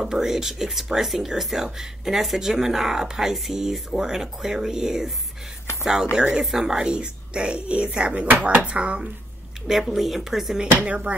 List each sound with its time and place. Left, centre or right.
0.0 s speech: centre
6.1 s speech: centre
6.4 s speech: centre
9.7 s speech: centre
10.6 s speech: right